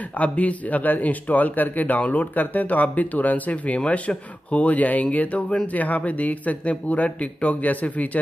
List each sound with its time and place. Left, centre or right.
0.2 s a man's voice: left